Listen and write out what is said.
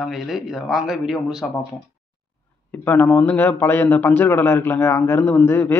இது. இதை வாங்க வீடியோ முழுசாக பார்ப்போம். இப்போ நம்ம வந்துங்க பழைய இந்த பஞ்சர் கடைலாம் இருக்குல்லங்க, அங்கேருந்து வந்து.